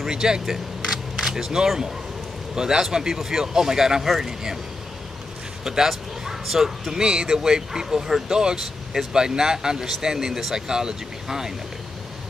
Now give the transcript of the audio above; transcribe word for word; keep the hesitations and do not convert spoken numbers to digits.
Reject it. It's normal. But that's when people feel, oh my God, I'm hurting him. But that's, so to me, the way people hurt dogs is by not understanding the psychology behind of it.